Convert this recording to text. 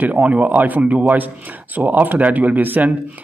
On your iPhone device. So after that you will be sent.